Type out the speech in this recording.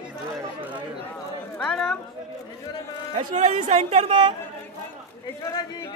Madam Aishwarya जी centre में। ऐश्वर्या जी।